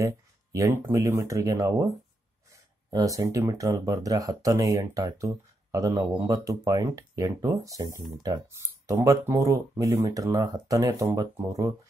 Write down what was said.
8 ಮಿಲಿಮೀಟ್ರಿಗೆ ನಾವು ಸೆಂಟಿಮೀಟ್ರಲ್ಲಿ ಬರೆದ್ರೆ 10ನೇ 8 ಆಯಿತು, ಅದನ್ನು 9.8 ಸೆಂಟಿಮೀಟರ್. 93 ಮಿಲಿಮೀಟರ್ನ 10ನೇ 93.